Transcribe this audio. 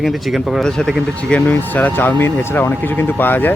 কিন্তু চিকেন পকোড়ার সাথে কিন্তু চিকেন উইংস ছাড়া চাউমিন, এছাড়া অনেক কিছু কিন্তু পাওয়া যায়।